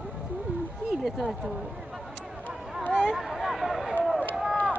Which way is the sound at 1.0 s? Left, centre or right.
Centre.